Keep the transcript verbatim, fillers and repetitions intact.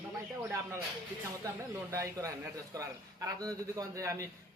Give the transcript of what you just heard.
ওটা আপনার ইচ্ছা মতো আপনি লোনটা ই করান, অ্যাডজাস্ট করান। আর আপনি যদি কন যে আমি।